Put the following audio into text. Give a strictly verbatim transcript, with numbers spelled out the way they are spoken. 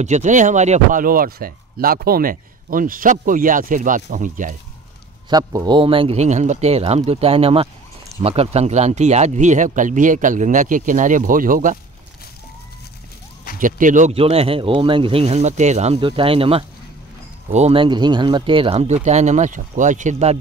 जितने हमारे फॉलोअर्स हैं लाखों में, उन सबको ये आशीर्वाद पहुंच जाए, सबको। ओम ऐं ह्रीं हनुमते रामदूताय नमः। मकर संक्रांति आज भी है, कल भी है, कल गंगा के किनारे भोज होगा। जितने लोग जुड़े हैं, ओम ऐं ह्रीं हनुमते रामदूताय नमः, ओम ऐं ह्रीं हनुमते रामदूताय नमः, सबको आशीर्वाद।